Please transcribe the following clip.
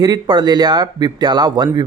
विहिरीत पडलेल्या बिबट्याला वन.